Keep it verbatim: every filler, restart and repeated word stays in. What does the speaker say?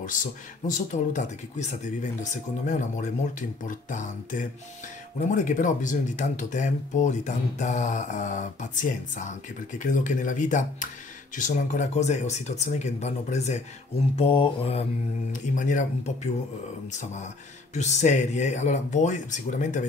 Non sottovalutate che qui state vivendo, secondo me, un amore molto importante, un amore che però ha bisogno di tanto tempo, di tanta uh, pazienza anche, perché credo che nella vita ci sono ancora cose o situazioni che vanno prese un po' um, in maniera un po' più, uh, insomma, più serie. Allora voi sicuramente avete